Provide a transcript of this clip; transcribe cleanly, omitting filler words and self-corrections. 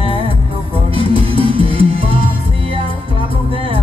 นทุกคน ฝากเสียงกลับลงแทบ